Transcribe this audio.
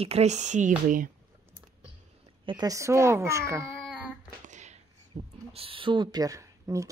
Красивые. Это совушка. Супер.